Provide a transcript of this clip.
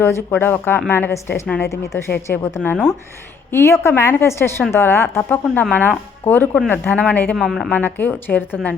రోజు కూడా ఒక మేనిఫెస్టేషన్ అనేది మీతో షేర్ చేయబోతున్నాను. ఈ యొక్క మేనిఫెస్టేషన్ ద్వారా తప్పకుండా మనం కోరుకున్న ధనం అనేది మనకి చేరుతుందండి.